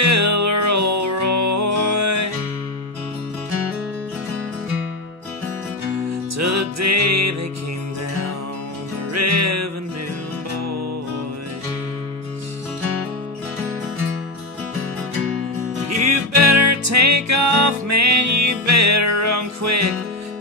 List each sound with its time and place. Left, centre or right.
0.0 s music: right
6.3 s music: right
9.1 s music: right
16.0 s music: right